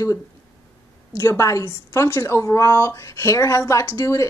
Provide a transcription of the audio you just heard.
Your body's functions overall. Hair has a lot to do with it.